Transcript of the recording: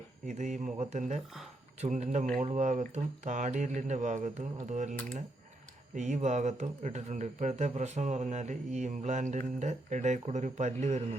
ഇത് ഈ മുഖത്തിൻ്റെ ചുണ്ടിൻ്റെ മുകൾ ഭാഗത്തും താടിയെല്ലിൻ്റെ ഭാഗത്തും അതുപോലെ തന്നെ ഈ ഭാഗത്തും ഇട്ടിട്ടുണ്ട്. ഇപ്പോഴത്തെ പ്രശ്നം എന്ന് പറഞ്ഞാൽ ഈ ഇംപ്ലാന്റിൻ്റെ ഇടയിൽ കൂടെ ഒരു പല്ല് വരുന്നുണ്ട്.